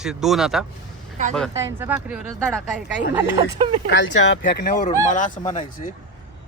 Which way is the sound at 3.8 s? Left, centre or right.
Left.